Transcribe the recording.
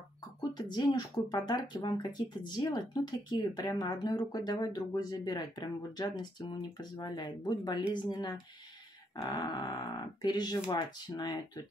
Какую-то денежку и подарки вам какие-то делать, ну, такие прямо одной рукой давать, другой забирать. Прямо вот жадность ему не позволяет. Будет болезненно переживать на эту